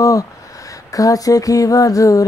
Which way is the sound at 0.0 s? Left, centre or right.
Left.